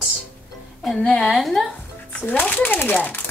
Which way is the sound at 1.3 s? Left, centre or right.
Centre.